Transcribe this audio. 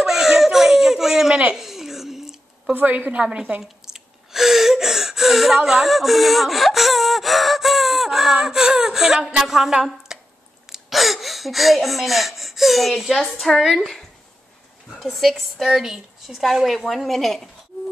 Wait, you have to wait a minute before you can have anything. Is it all gone? Open your mouth. It's all gone. Okay, now calm down. You have to wait a minute. Okay, it just turned to 6:30. She's got to wait 1 minute.